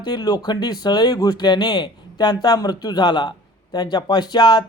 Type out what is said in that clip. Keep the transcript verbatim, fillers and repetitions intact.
लोखंडी सळई घुसल्याने त्यांचा मृत्यू झाला. त्यांच्या पश्चात.